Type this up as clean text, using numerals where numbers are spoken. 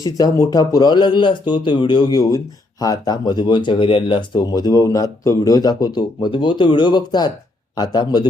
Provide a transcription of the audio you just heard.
मोठा पुरावा लागला असतो. तो व्हिडिओ घेऊन हा आता मधुभाऊंच्या घरी आलेला असतो. मधुभाऊंना तो व्हिडिओ दाखवतो. मधुभाऊ तो व्हिडिओ बघतात. आता मधु.